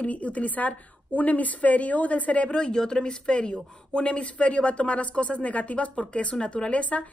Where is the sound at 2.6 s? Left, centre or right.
Centre; by 7.0 s left.